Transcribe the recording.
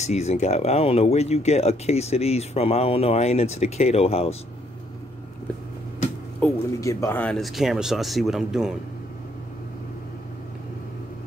Season got. I don't know where you get a case of these from. I don't know. I ain't into the Cato house. But, oh, let me get behind this camera so I see what I'm doing.